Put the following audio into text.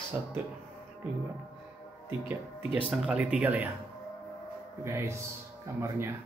1, 2, 3, 3,5 kali 3 lah ya guys kamarnya.